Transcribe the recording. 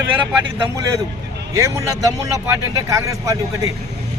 వేరే పార్టీకి దమ్ము లేదు. ఏమున్నా దమ్మున్న పార్టీ అంటే కాంగ్రెస్ పార్టీ ఒకటి.